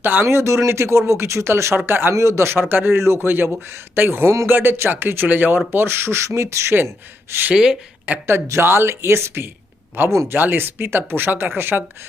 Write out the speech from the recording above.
তা আমিও দুর্নীতি করব কিছু, তাহলে সরকার, আমিও সরকারের লোক হয়ে যাব। তাই হোমগার্ডের চাকরি চলে যাওয়ার পর সুস্মিত সেন, সে একটা জাল এসপি, ভাবুন জাল এসপি, তার পোশাক আশাক।